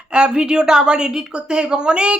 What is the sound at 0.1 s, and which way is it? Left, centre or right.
A woman's voice, right.